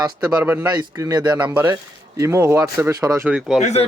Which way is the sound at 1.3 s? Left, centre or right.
Right.